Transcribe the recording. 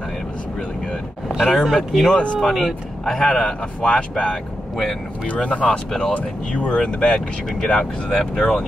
Night. It was really good. And I remember, you know what's funny? I had a flashback when we were in the hospital and you were in the bed because you couldn't get out because of the epidural, and